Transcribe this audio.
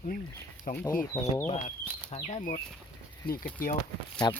2 ขีด โอ้โห 10 บาทขายได้หมด นี่กระเจียว ครับ